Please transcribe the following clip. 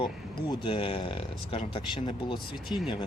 Буде, скажімо так, ще не було цвітіння.